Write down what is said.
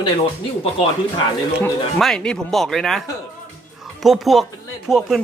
ในรถนี่อุปกรณ์พื้นฐานในรถเลยนะ ไม่นี่ผมบอกเลยนะ พวกเพื่อน